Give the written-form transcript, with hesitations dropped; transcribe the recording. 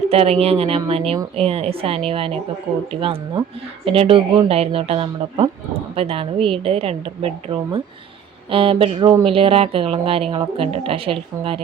ഇറങ്ങി അങ്ങനെ അമ്മനെയും ഇസാനെയും വാനെയൊക്കെ കൂട്ടി വന്നു. പിന്നെ ഡുഗു ഉണ്ടായിരുന്നു കേട്ടോ നമ്മുടെ ഒപ്പം. അപ്പോൾ ഇതാണ് വീട്. 2 ബെഡ്റൂമിൽ റാക്കുകളും കാര്യങ്ങളൊക്കെ ഉണ്ട് കേട്ടോ, ഷെൽഫും.